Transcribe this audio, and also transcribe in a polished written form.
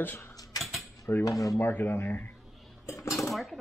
Or you want me to mark it on here? Mark it.